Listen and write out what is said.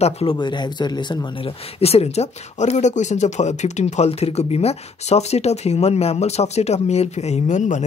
Flow भइरहेको छ relation भनेर यसरी हुन्छ। अर्को एउटा क्वेसन छ 15 फल 3 को बीमा, subset of human mammal, subset of male human भनेर।